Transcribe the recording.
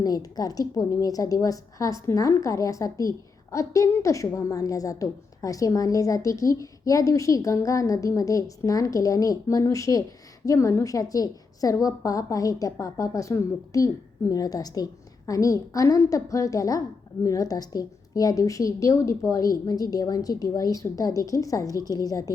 नयेत. कार्तिक पौर्णिमेचा दिवस हा स्नान कार्यासाठी अत्यंत शुभ मानला जातो. असे मानले जाते की या दिवशी गंगा नदीमध्ये स्नान केल्याने मनुष्याचे सर्व पाप आहे त्या पापापासून मुक्ती मिळत असते आणि अनंत फळ त्याला मिळत असते. या दिवशी देव दीपावली म्हणजे देवांची दिवाळीसुद्धा देखील साजरी केली जाते.